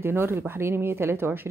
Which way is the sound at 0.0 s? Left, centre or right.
Right.